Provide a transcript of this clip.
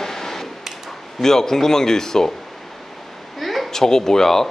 미야, 궁금한 게 있어. 응? 저거 뭐야?